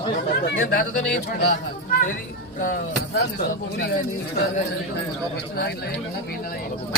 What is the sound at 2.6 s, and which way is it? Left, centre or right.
Speech, left.